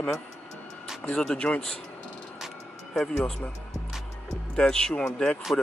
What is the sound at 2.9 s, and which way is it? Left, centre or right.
Speech, centre.